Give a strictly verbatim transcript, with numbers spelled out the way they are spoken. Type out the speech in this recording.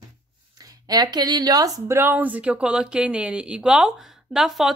É aquele ilhós bronze que eu coloquei nele, igual da foto.